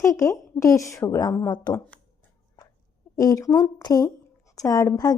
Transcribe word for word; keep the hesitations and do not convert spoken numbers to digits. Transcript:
থেকে দেড়শো গ্রাম মতো। এর মধ্যেই চার ভাগ।